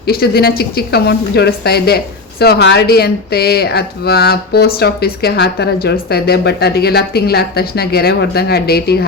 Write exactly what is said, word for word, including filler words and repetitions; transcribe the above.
ಇಷ್ಟು ದಿನ ಚಿಕ್ಕ ಚಿಕ್ಕ ಅಮೌಂಟ್ ಜೋಡಿಸ್ತಾ ಇದ್ದೆ. So R D ಅಂತೆ ಅಥವಾ ಪೋಸ್ಟ್ ಆಫೀಸ್ಗೆ ಆ ಥರ ಜೋಡಿಸ್ತಾ ಇದ್ದೆ. ಬಟ್ ಅದಕ್ಕೆಲ್ಲ ತಿಂಗಳಾದ ತಕ್ಷಣ ಗೆರೆ ಹೊಡೆದಂಗೆ ಆ ಡೇಟಿಗೆ.